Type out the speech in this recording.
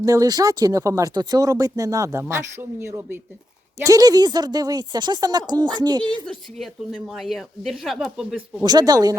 Не лежать і не померти, то цього робити не треба, ма. А що мені робити? Телевізор дивиться, щось там на кухні. А телевізор, світу немає. Держава побезпокоїла. Уже дали.